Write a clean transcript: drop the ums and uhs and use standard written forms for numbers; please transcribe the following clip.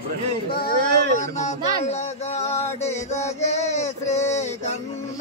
ಗಾಡಿದಗೆ ಶ್ರೀಗಂಧ.